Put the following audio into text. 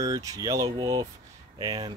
Yellow Wolf, and